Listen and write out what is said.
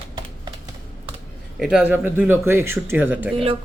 এটা আসবে আপনার 2,61,000 টাকা। 2 লক্ষ।